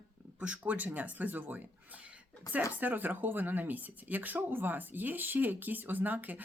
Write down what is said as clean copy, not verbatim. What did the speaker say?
Пошкодження слизової. Це все розраховано на місяць. Якщо у вас є ще якісь ознаки.